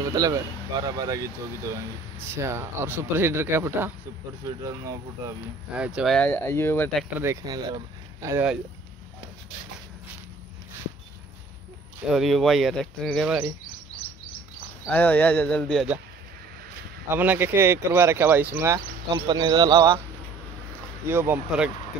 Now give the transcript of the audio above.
मतलब है। 12 12 की 24 होंगी। अच्छा, और सुपर सीडर क्या फुटा? सुपर सीडर 9 फुटा अभी। अच्छा भाई, आइए एक बार ट्रैक्टर देखेंगे। आ जाओ, आ जाओ। और ये भाई है ट्रैक्टर है भाई। आयो, आजा, जल्दी आजा। अपना क्या क्या करवा रखा भाई इसमें कंपनी के अलावा? यो बम्पर।